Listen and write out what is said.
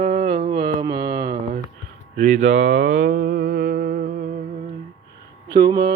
আমার হৃদয়। তোমার।